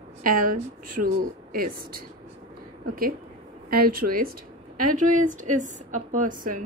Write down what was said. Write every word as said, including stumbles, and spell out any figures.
Altruist. Okay, altruist. Altruist is a person.